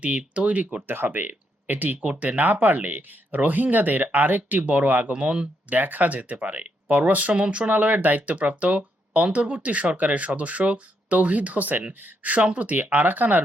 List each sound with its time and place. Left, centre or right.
0.0 s speech: right
0.9 s speech: right
5.1 s speech: right
5.6 s speech: right